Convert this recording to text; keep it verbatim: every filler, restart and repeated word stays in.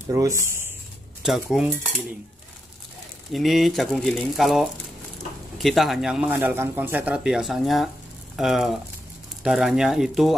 Terus jagung giling. Ini jagung giling, kalau kita hanya mengandalkan konsentrat biasanya eh, darahnya itu.